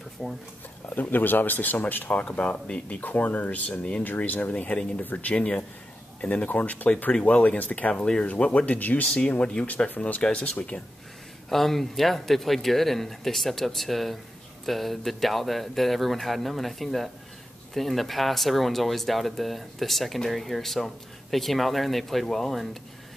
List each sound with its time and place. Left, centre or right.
0.2 s speech: centre
0.8 s speech: left
2.1 s speech: left
3.0 s speech: left
4.3 s speech: left
7.9 s speech: left
9.3 s speech: left
10.2 s speech: centre
11.4 s speech: centre